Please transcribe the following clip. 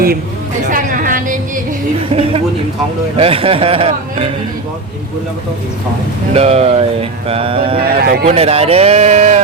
ໄປສັ່ງອາຫານເອງອີກ. อิ่มบุญอิ่มท้องด้วยเนาะ อิ่มบุญแล้วก็ต้องอิ่มท้อง ໂດຍ ຂອບຄຸນຫຼາຍໆເດີ